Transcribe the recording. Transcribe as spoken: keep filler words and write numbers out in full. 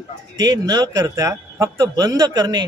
ते न करता फक्त बंद करणे.